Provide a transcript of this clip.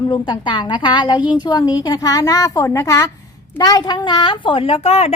ำรุงต่างๆนะคะ แล้วยิ่งช่วงนี้นะคะ หน้าฝนนะคะ ได้ทั้งน้ำฝนแล้วก็